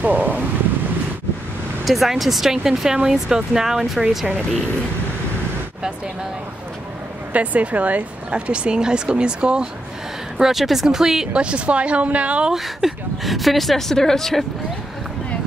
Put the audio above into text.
Designed to strengthen families both now and for eternity. Best day of my life. Best day of her life after seeing High School Musical. Road trip is complete. Let's just fly home now. Finish the rest of the road trip.